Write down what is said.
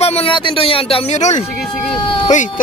Muna natin doon yung damyo, dol. Sige, sige. Hoy.